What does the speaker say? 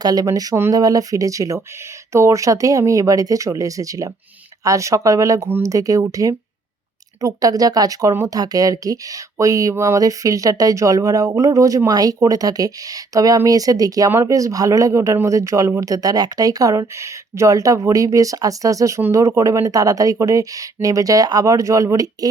বিকালে মানে সন্ধ্যাবেলা ফিরেছিল, তো ওর সাথেই আমি এ বাড়িতে চলে এসেছিলাম। আর সকালবেলা ঘুম থেকে উঠে টুকটাক যা কাজকর্ম থাকে আর কি, ওই আমাদের ফিল্টারটায় জল ভরা, ওগুলো রোজ মাই করে থাকে। তবে আমি এসে দেখি আমার বেশ ভালো লাগে ওটার মধ্যে জল ভরতে। তার একটাই কারণ, জলটা ভরি বেশ আস্তে আস্তে সুন্দর করে, মানে তাড়াতাড়ি করে নেমে যায়, আবার জল ভরি।